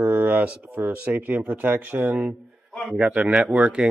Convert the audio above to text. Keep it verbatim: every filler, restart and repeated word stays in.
For, uh, for safety and protection. We got their networking.